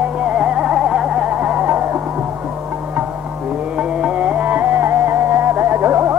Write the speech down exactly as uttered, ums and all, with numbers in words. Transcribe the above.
Yeah.